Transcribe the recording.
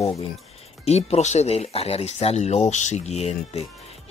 Joven y proceder a realizar lo siguiente.